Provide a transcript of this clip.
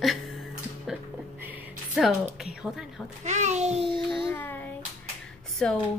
So, okay, hold on, hold on. Hi. Hi. So,